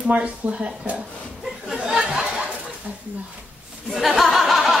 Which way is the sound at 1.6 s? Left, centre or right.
Centre.